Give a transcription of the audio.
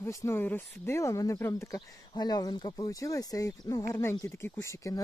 Весною розсадила, у мене прям така галявинка вийшла, і, ну, гарненькі такі кущики.